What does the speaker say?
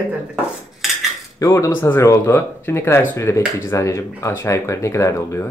Yatırdık. Yoğurdumuz hazır oldu. Şimdi ne kadar sürede bekleyeceğiz anneciğim? Aşağı yukarı ne kadar da oluyor?